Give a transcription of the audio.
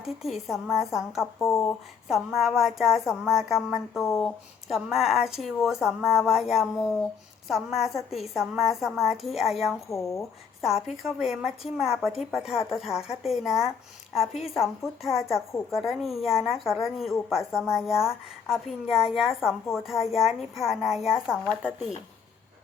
Sammādiṭṭhi sammāsaṅkappo sammāvācā sammākammanto sammāājīvo sammāvāyāmo sammāsati sammāsamādhi. Ayaṃ kho sā bhikkhave majjhimā paṭipadā tathāgatena abhisambuddhā cakkhukaraṇī ñāṇakaraṇī upasamāya abhiññāya sambodhāya nibbānāya saṃvattati.